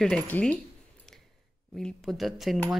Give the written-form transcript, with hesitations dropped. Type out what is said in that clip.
Directly, we'll put the thin one.